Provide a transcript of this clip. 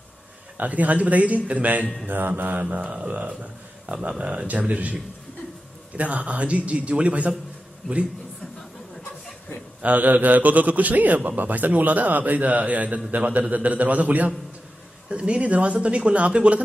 कहती हाँ जी बताइए जी। कहते मैं जैमिनी ऋषि। कहते हाँ जी जी जी बोलिए भाई साहब, बोलिए। कुछ नहीं है भाई साहब ने बोला था दरवाजा खोलिए आप। नहीं नहीं दरवाजा तो नहीं खोलना, आपने बोला था।